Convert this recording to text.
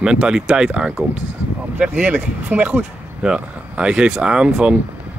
Mentaliteit aankomt. Oh, dat is echt heerlijk. Ik voel me echt goed. Ja, hij geeft aan van.